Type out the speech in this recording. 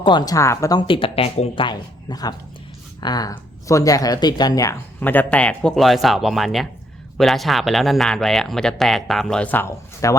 ก่อนฉาบก็ต้องติดตะแกรงกรงไก่นะครับ ส่วนใหญ่เขาจะติดกันเนี่ย มันจะแตกพวกรอยเสาประมาณเนี้ย เวลาฉาบไปแล้วนานๆไปอ่ะมันจะแตกตามรอยเสาแต่ว่า